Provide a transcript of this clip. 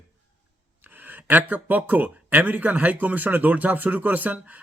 এক পক্ষ American high কমিশনে দৌড়ঝাঁপ শুরু করেছেন।